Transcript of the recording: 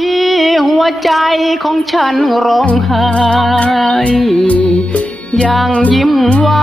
หัวใจของฉันร้องไห้ ยังยิ้มหว